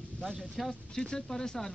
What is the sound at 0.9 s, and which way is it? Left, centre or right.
Speech, centre.